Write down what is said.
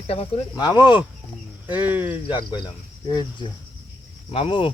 মামু, এই যাক গইলাম। এই যে। মামু।